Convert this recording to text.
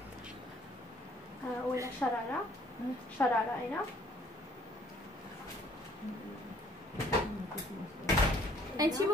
ولا شرارة؟ شرارة اینا. این چی؟